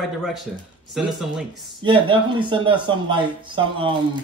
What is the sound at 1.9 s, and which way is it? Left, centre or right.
Speech, centre.